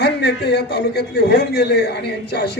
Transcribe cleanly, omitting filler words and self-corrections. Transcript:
नेते या तालुक्यातले होऊन गेले आणि यांच्या.